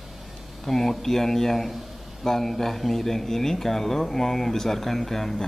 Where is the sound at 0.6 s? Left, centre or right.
Centre.